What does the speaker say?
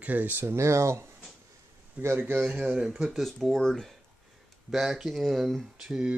Okay, so now we got to go ahead and put this board back in to